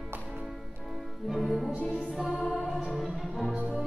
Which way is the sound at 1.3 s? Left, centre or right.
Centre.